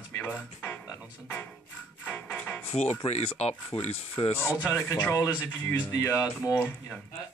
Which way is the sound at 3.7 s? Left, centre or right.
Left.